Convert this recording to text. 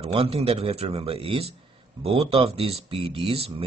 One thing that we have to remember is both of these PDs